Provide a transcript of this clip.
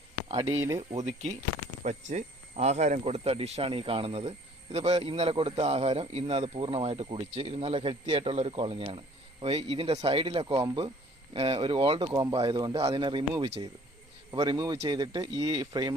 അടിയിൽ ഒതുക്കി വച്ച് ആഹാരം കൊടുത്ത ഡിഷാണ് ഈ കാണുന്നത്. ഇതിപ്പോൾ ഇന്നലെ കൊടുത്ത ആഹാരം ഇന്ന് അത് പൂർണ്ണമായിട്ട് കുടിച്ച് ഇത് നല്ല ഹെൽത്തി ആയിട്ടുള്ളൊരു കോളനിയാണ്. അപ്പോൾ ഇതിന്റെ സൈഡിലെ കോമ്പ് ഒരു ഓൾഡ് കോമ്പ് ആയതുകൊണ്ട് അതിനെ റിമൂവ് ചെയ്തു. അപ്പോൾ റിമൂവ് ചെയ്തിട്ട് ഈ ഫ്രെയിം.